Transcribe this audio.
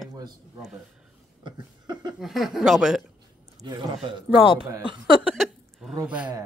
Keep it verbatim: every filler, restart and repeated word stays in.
Was Robert. Robert. Yeah, Robert. Rob. Robert. Robert.